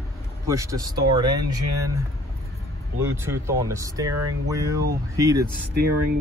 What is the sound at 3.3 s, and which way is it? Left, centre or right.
Speech, centre.